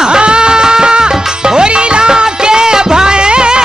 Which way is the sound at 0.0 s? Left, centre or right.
Right.